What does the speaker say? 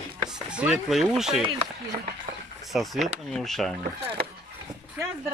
Светлые уши со светлыми ушами. Сейчас.